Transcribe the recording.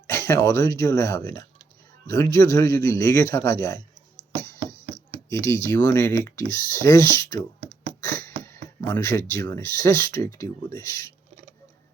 অধৈর্য হলে হবে না, ধৈর্য ধরে যদি লেগে থাকা যায়, এটি জীবনের একটি শ্রেষ্ঠ, মানুষের জীবনের শ্রেষ্ঠ একটি উপদেশ।